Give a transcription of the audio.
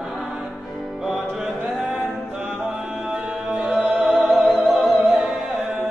Larger than life. Oh yeah.